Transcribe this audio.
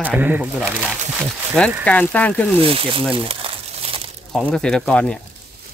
หาเงินให้ผมตลอดเวลาเพราะฉะนั้นการสร้างเครื่องมือเก็บเงินเนี่ย ของเกษตรกรเนี่ย